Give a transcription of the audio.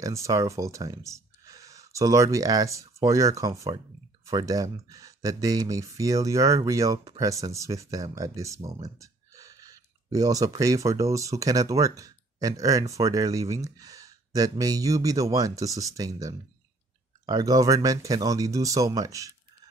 And sorrowful times. So Lord, we ask for your comfort for them, that they may feel your real presence with them at this moment. We also pray for those who cannot work and earn for their living, that may you be the one to sustain them. Our government can only do so much.